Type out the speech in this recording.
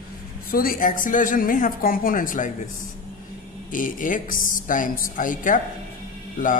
So the acceleration may have components like this: ax times I cap plus